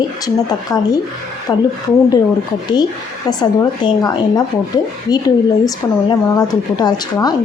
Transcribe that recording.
சின்ன தக்காளி, பல்லு பூண்டு ஒரு கட்டி, ப்ளஸ் அதோட தேங்காய் எல்லாம் போட்டு வீட்டில் யூஸ் பண்ணுவோம்ல மிளகாத்தூள் போட்டு அரைச்சிக்கலாம்.